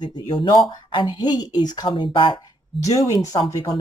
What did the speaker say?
That you're not, and he is coming back doing something on